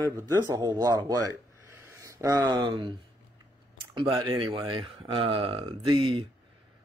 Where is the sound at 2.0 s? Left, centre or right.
Right.